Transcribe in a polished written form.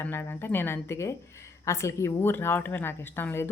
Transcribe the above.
అన్నాడంట. నేను అందుకే అసలుకి ఈ ఊరు రావటమే నాకు ఇష్టం లేదు.